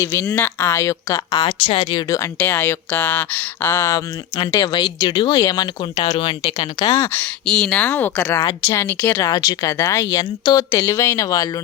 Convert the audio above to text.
విన్న ఆ యొక్క ఆచార్యుడు అంటే ఆ యొక్క అంటే వైద్యుడు ఏమనుకుంటారు అంటే కనుక, ఈయన ఒక రాజ్యానికే రాజు కదా, ఎంతో తెలివైన వాళ్ళు.